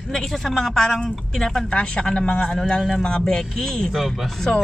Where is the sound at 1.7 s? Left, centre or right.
Left.